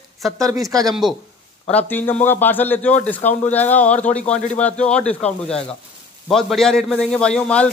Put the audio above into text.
70 piece का jumbo. और आप 3 जंबो का पार्सल लेते हो डिस्काउंट हो जाएगा, और थोड़ी क्वांटिटी बढ़ाते हो और डिस्काउंट हो जाएगा। बहुत बढ़िया रेट में देंगे भाइयों माल।